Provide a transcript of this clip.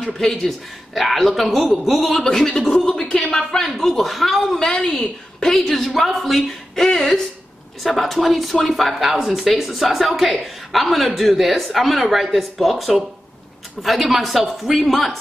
Pages. I looked on Google. Google became my friend. Google, how many pages roughly is, it's about 20 to 25,000 states. So I said, okay, I'm gonna do this. I'm gonna write this book. So if I give myself 3 months.